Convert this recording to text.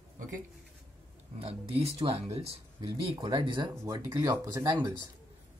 Okay, now these two angles will be equal, right? These are vertically opposite angles.